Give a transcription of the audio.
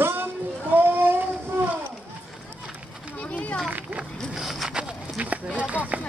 Run for fun.